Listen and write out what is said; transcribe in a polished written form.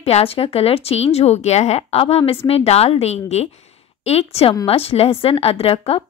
प्याज का colour change हो गया है। अब हम इसमें डाल देंगे 1 चम्मच लहसुन अदरक का।